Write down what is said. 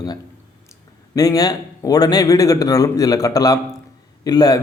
நீங்கள் உடனே வீடு கட்டினாலும் இதில் கட்டலாம். இல்லை.